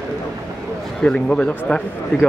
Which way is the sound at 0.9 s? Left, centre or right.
Centre.